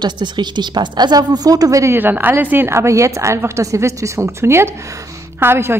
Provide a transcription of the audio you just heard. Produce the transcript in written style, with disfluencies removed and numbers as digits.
Dass das richtig passt. Also auf dem Foto werdet ihr dann alle sehen, aber jetzt einfach, dass ihr wisst, wie es funktioniert, habe ich euch